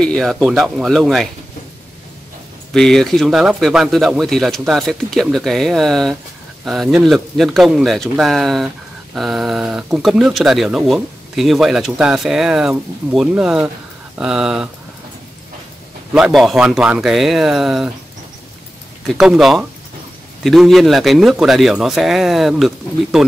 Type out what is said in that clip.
Bị tồn đọng lâu ngày. Vì khi chúng ta lắp cái van tự động ấy thì là chúng ta sẽ tiết kiệm được cái nhân lực, nhân công để chúng ta cung cấp nước cho đà điểu nó uống. Thì như vậy là chúng ta sẽ muốn loại bỏ hoàn toàn cái công đó. Thì đương nhiên là cái nước của đà điểu nó sẽ được bị tồn.